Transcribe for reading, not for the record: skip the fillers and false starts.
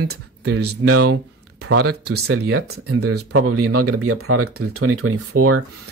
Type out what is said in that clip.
There's no product to sell yet, and there's probably not going to be a product till 2024.